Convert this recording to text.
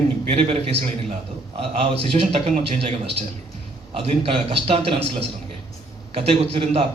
ಬೇರೆ ಬೇರೆ ಫೇಸ್ಗಳೇನಿಲ್ಲ. ಅದು ಆ ಸಿಚುವೇಶನ್ ತಕ್ಕಂಗೆ ನಾವು ಚೇಂಜ್ ಆಗೋದು ಅಷ್ಟೇ ಅಲ್ಲಿ. ಅದೇನು ಕಷ್ಟ ಅಂತ ಅನಿಸಿಲ್ಲ ಸರ್ ನನಗೆ. ಕತೆ ಗೊತ್ತಿರೋದ್ರಿಂದ.